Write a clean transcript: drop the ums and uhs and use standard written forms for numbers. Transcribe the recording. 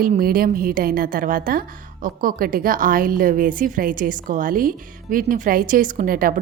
Medium heat అయిన తర్వాత ఒక్కొక్కటిగా ఆయిల్లో వేసి ఫ్రై చేసుకోవాలి. వీటిని ఫ్రై చేసుకునేటప్పుడు